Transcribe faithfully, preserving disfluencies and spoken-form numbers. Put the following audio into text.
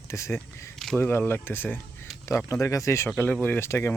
লাগতেছে, খুবই ভালো লাগতেছে। তো আপনাদের কাছে এই সকালের পরিবেশটা কেমন?